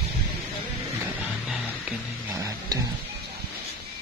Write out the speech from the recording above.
Nggak ada lagi nih, nggak ada.